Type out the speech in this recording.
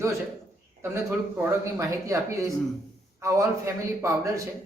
છે. તમને થોડુંક પ્રોડક્ટની માહિતી આપી દઈશ. આ all family powder છે.